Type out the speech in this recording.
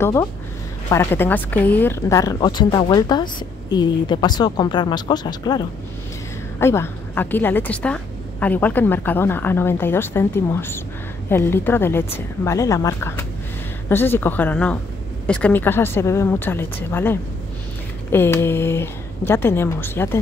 Todo para que tengas que ir, dar 80 vueltas y de paso comprar más cosas, claro. Ahí va, aquí la leche está, al igual que en Mercadona, a 92 céntimos el litro de leche, ¿vale? La marca. No sé si coger o no. Es que en mi casa se bebe mucha leche, ¿vale? Ya tenemos.